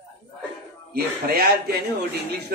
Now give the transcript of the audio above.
ఏ priority అని ఒకటి ఇంగ్లీష్లో.